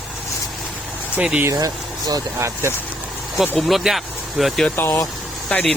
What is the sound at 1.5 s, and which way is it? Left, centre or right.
Speech, right.